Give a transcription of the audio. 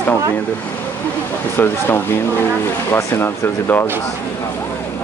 Estão vindo, pessoas estão vindo e vacinando seus idosos.